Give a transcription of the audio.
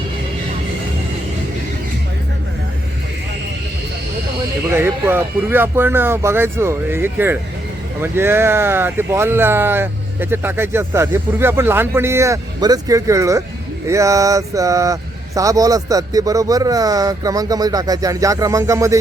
हे बघा, हे पूर्वी आपण बघायचो हे खेळ, म्हणजे ते बॉल याच्यात टाकायचे असतात. हे पूर्वी आपण लहानपणी बरेच खेळ खेळलोय. हे सहा बॉल असतात, ते बरोबर क्रमांकामध्ये टाकायचे आणि ज्या क्रमांकामध्ये.